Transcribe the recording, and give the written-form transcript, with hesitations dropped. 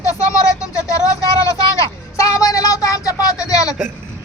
त्या समोर आहे तुमच्या, त्या रोजगाराला सांगा, 6 महिने लावता आमच्या पावत्या द्यायला.